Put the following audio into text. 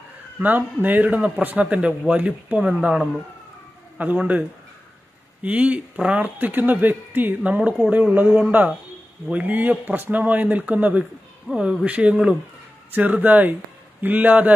നാം നേരിടുന്ന പ്രശ്നത്തിന്റെ വലിപ്പം എന്താണെന്ന്. അതുകൊണ്ട് ഈ പ്രാർത്ഥിക്കുന്ന വ്യക്തി നമ്മുടെ കൂടെ ഉള്ളത് കൊണ്ടാ വലിയ പ്രശ്നമായി നിൽക്കുന്ന വിഷയങ്ങളും ചെറുതായി ഇല്ലാതായി.